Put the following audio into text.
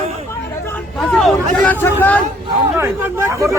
গাজীপুর জেলা শাখার।